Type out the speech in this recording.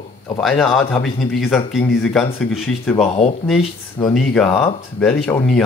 Auf eine Art habe ich, wie gesagt, gegen diese ganze Geschichte überhaupt nichts, noch nie gehabt, werde ich auch nie